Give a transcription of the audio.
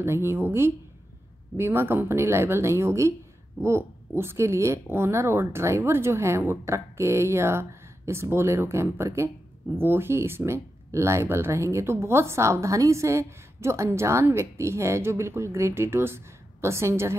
नहीं होगी, बीमा कंपनी लाइबल नहीं होगी। वो उसके लिए ओनर और ड्राइवर जो हैं वो ट्रक के या इस बोलेरो कैंपर के, वो ही इसमें लाइबल रहेंगे। तो बहुत सावधानी से जो अनजान व्यक्ति है, जो बिल्कुल ग्रेटिट्यूस पैसेंजर है।